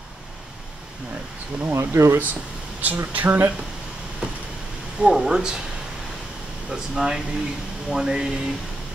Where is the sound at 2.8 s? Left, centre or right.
Right.